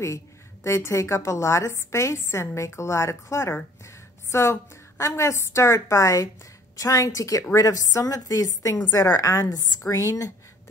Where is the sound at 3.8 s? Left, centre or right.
Left.